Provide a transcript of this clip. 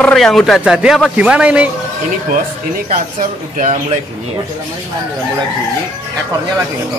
Yang udah jadi apa gimana ini? Ini bos, ini kacer udah mulai bunyi ya. Udah mulai bunyi, ekornya lagi ngetok.